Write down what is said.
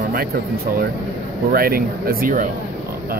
Our microcontroller, we're writing a 0.